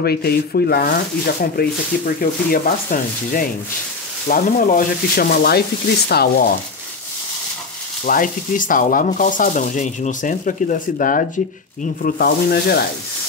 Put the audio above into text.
Aproveitei e fui lá e já comprei isso aqui porque eu queria bastante, gente. Lá numa loja que chama Life Cristal, ó. Life Cristal, lá no Calçadão, gente, no centro aqui da cidade, em Frutal, Minas Gerais.